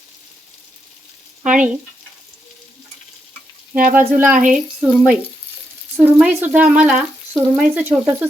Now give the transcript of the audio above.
आणि ह्या बाजूला आहे सुरमई. सुरमईसुद्धा आम्हाला सुरमईचं छोटंसं.